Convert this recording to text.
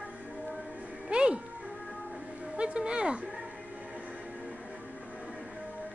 Hey! What's the matter?